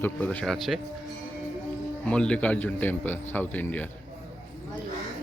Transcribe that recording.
উত্তরপ্রদেশে আছে Mallikarjun temple, south ইন্ডিয়ার।